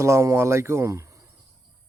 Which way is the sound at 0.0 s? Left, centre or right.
Right.